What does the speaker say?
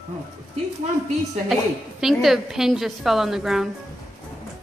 Oh, take one piece, hey. I think the pin just fell on the ground.